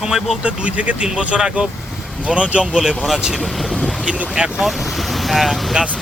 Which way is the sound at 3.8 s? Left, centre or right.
Right.